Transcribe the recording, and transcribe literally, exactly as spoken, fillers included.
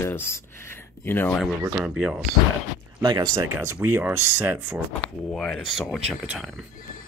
This, you know, and we're, we're gonna be all set. Like I said, guys, we are set for quite a solid chunk of time.